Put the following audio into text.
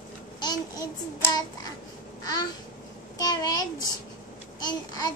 And it's got a carriage and a